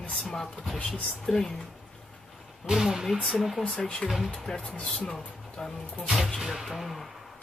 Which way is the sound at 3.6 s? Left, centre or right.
Left.